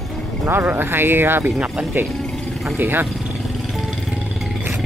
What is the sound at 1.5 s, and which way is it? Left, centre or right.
Speech, centre.